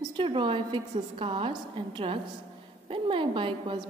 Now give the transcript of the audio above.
Mr. Roy fixes cars and trucks. When my bike was